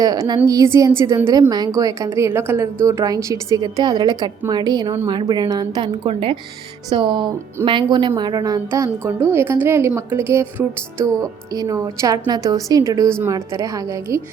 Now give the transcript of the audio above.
ನನಗೆ easy ಅನಿಸಿದಂದರೆ mango, ಯಾಕಂದರೆ yellow ಕಲರ್ದು ಡ್ರಾಯಿಂಗ್ ಶೀಟ್ ಸಿಗುತ್ತೆ, ಅದರಲ್ಲೇ ಕಟ್ ಮಾಡಿ ಏನೋ ಒಂದು ಮಾಡಿಬಿಡೋಣ ಅಂತ ಅಂದ್ಕೊಂಡೆ. ಸೊ ಮ್ಯಾಂಗೋನೇ ಮಾಡೋಣ ಅಂತ ಅಂದ್ಕೊಂಡು, ಯಾಕಂದರೆ ಅಲ್ಲಿ ಮಕ್ಕಳಿಗೆ ಫ್ರೂಟ್ಸ್ದು ಏನು ಚಾರ್ಟ್ನ ತೋರಿಸಿ ಇಂಟ್ರೊಡ್ಯೂಸ್ ಮಾಡ್ತಾರೆ, ಹಾಗಾಗಿ.